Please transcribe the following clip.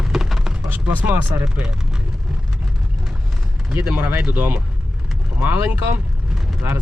Аж пластмаса репить. Їде муравей додому. Помаленько. Зараз.